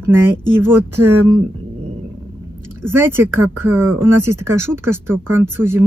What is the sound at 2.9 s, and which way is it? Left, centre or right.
Speech, centre.